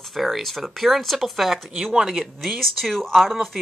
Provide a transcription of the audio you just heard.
Fairies, for the pure and simple fact that you want to get these two out on the field.